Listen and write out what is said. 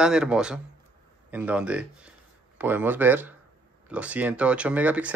Tan hermoso, en donde podemos ver los 108 megapíxeles.